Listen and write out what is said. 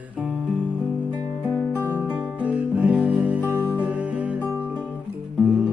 (no speech)